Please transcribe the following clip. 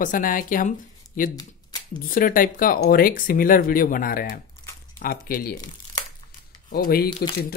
पसंद आया कि हम ये दूसरे टाइप का और एक सिमिलर वीडियो बना रहे हैं आपके लिए। ओ भाई कुछ।